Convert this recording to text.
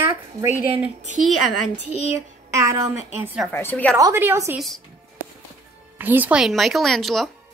Raiden, TMNT, Atom, and Starfire. So we got all the DLCs. He's playing Michelangelo.